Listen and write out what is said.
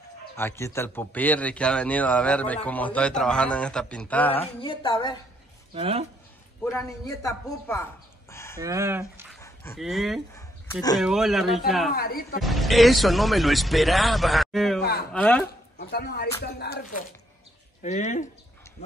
Aquí está el Pupirri que ha venido a verme cómo estoy trabajando en esta pintada. Pura niñita, ¿ves? ¿Ah? Pura niñita, pupa. ¿Ah? ¿Sí? ¿Qué te bola, Richa? Eso no me lo esperaba. ¿Ah? Están los aritos largos. ¿Eh?